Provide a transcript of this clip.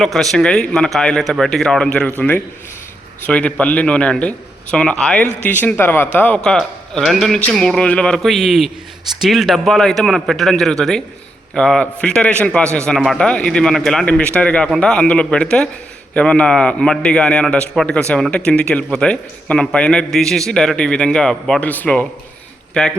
Crushing అయ్యి మనకు oil అయితే బయటికి రావడం జరుగుతుంది. సో ఇది పల్లి నూనె అండి. సో మనం ఆయిల్ తీసిన తర్వాత ఒక 2 నుంచి 3 రోజుల వరకు ఈ స్టీల్ డబ్బాలో అయితే మనం పెట్టడం జరుగుతుంది. ఫిల్టరేషన్ ప్రాసెస్ అన్నమాట ఇది. మనకు ఎలాంటి మిషనరీ కాకుండా అందులో పెడితే ఏమన్నా మడ్డి కానీ ఏమైనా డస్ట్ పార్టికల్స్ ఏమైనా ఉంటే కిందికి వెళ్ళిపోతాయి. మనం పైన తీసేసి డైరెక్ట్ ఈ విధంగా బాటిల్స్లో ప్యాకింగ్.